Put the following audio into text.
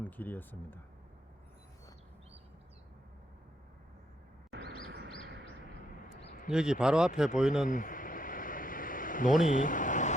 길이었습니다. 여기 바로 앞에 보이는 논이